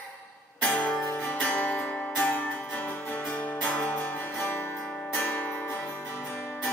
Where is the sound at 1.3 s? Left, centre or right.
Centre.